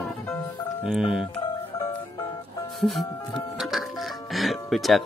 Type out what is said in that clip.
Bocah.